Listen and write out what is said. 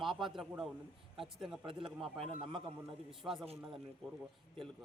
మా పాత్ర కూడా ఉన్నది. ఖచ్చితంగా ప్రజలకు మా పైన నమ్మకం ఉన్నది, విశ్వాసం ఉన్నదని నేను.